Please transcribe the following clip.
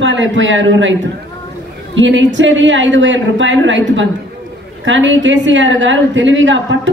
పాలైపోయారు రైతులు. ఈయన ఇచ్చేది 5,000 రూపాయలు రైతు బంధు. కానీ కేసీఆర్ గారు తెలివిగా పట్టు